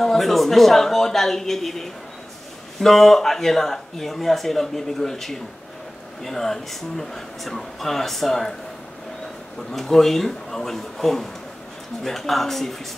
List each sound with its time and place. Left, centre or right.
0.0 s speech: centre
9.6 s speech: centre